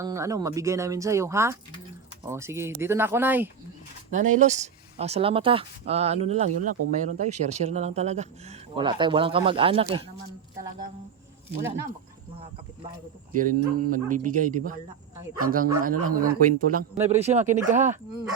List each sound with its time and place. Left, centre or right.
0.0 s speech: centre
4.1 s speech: right
13.3 s speech: right
15.9 s speech: right
16.1 s speech: right